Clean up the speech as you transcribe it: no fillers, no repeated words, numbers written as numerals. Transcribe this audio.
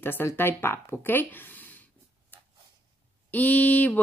El tie pop, ¿ok? Y